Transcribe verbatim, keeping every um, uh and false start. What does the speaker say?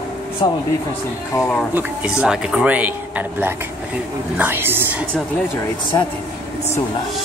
Subtle difference in color. Look, this is like a gray and a black. I think it's, Nice. It's, it's not leather, it's satin. It's so nice.